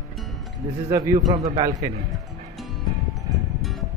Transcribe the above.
This is the view from the balcony.